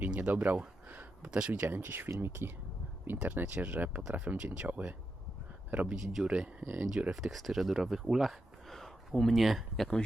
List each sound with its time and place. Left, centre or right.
0.0 s a sound: right
1.2 s speech: centre
1.6 s speech: right
5.9 s speech: centre
7.1 s speech: centre